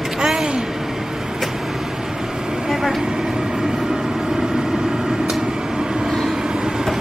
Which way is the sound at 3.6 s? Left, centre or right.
Centre.